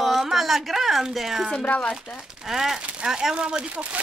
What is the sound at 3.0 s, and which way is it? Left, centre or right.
Speech, right.